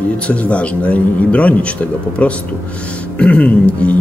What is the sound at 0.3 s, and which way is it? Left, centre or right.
Speech, left.